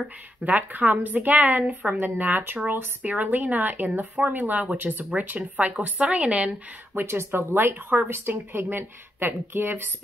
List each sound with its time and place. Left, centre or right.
0.5 s speech: right
7.0 s speech: right